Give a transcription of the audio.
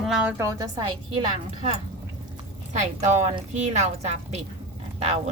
เราจะใส่ที่หลังค่ะ ใส่ตอนที่เราจะปิดเตา